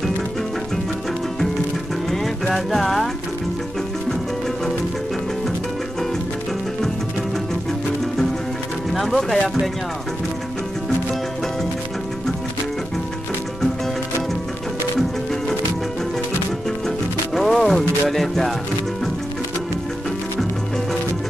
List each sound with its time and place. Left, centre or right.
2.5 s music: centre
8.9 s speech: centre
16.8 s music: centre